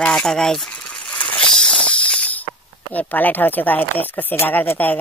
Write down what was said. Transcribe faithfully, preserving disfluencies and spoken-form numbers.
रहा था गाइस, ये पलट हो चुका है, तो इसको सीधा कर देता है।